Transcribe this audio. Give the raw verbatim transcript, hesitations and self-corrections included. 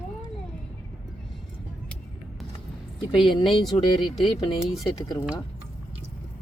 இப்போ எண்ணெயும் சூடேறிட்டு இப்போ நெய் சேர்த்துக்கிருவோம்.